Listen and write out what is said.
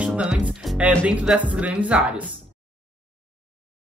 Estudantes dentro dessas grandes áreas.